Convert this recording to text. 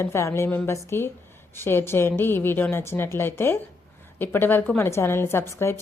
Family మెంబర్స్కి share చేయండి ఈ వీడియో నచ్చినట్లయితే. ఇప్పటి వరకు మన ఛానల్ని సబ్స్క్రైబ్